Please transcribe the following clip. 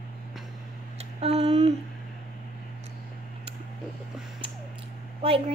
Light green.